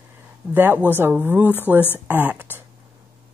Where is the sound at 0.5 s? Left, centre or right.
Right.